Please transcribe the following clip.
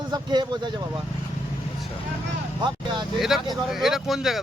সব খেয়ে বসে আছে বাবা। সব খেয়ে আছে। এটা কোন জায়গা?